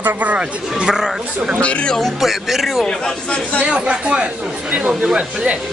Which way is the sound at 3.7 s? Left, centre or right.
Right.